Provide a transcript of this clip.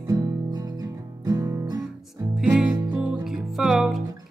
Some people give out.